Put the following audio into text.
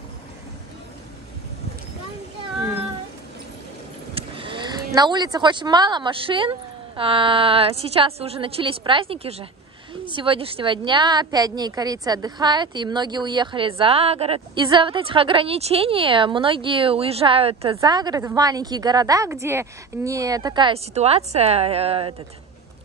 На улицах очень мало машин. Сейчас уже начались праздники же. С сегодняшнего дня 5 дней корейцы отдыхают, и многие уехали за город. Из-за вот этих ограничений многие уезжают за город, в маленькие города, где не такая ситуация.